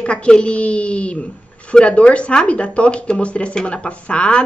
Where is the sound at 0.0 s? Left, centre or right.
Left.